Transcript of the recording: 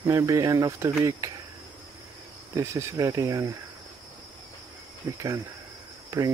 Maybe end of the week this is ready and we can bring.